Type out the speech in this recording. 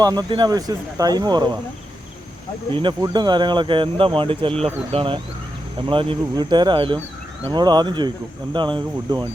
അന്നത്തിനെ അപേക്ഷിച്ച് ടൈം കുറവാണ്. പിന്നെ ഫുഡും കാര്യങ്ങളൊക്കെ എന്താ വേണ്ടി ചെല്ലുള്ള ഫുഡാണ്. നമ്മളതിപ്പോൾ വീട്ടുകാരായാലും നമ്മളോട് ആദ്യം ചോദിക്കും, എന്താണ് നിങ്ങൾക്ക് ഫുഡ് വേണ്ടത്.